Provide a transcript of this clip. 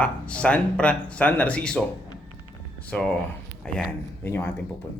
San Narciso. So, ayan, yan yung ating pupunta.